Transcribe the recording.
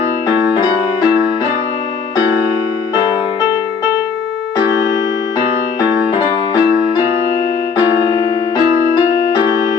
(no speech)